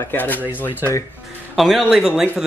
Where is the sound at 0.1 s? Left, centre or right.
Left.